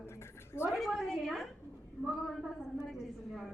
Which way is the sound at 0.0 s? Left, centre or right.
Left.